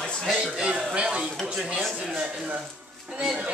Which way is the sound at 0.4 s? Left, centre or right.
Right.